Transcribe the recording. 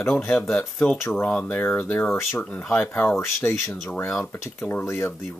I don't have that filter on there. There are certain high power stations around, particularly of the